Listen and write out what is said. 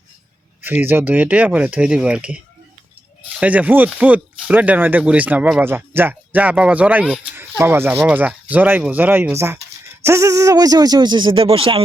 ফ্রিজও ধুয়ে টুয়ে পরে থই দিব আর কি। এই যে ফুট ফুট রোডের মধ্যে ঘুরিস না বাবা, যা যা যা বাবা, জড়াইবো বাবা, যা বাবা যা, জড়াইবো জড়াইবো, যা যা যা যা, হয়েছে হয়েছে হয়েছে, দে বসে আমি।